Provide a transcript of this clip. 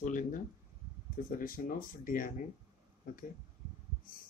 In the preparation of DNA. Okay.